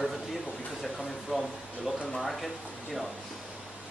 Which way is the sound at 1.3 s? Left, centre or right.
Centre.